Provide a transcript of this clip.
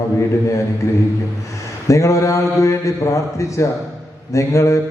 വീടിനെ അനുഗ്രഹിക്കും. നിങ്ങളൊരാൾക്ക് വേണ്ടി പ്രാർത്ഥിച്ച നിങ്ങളെ.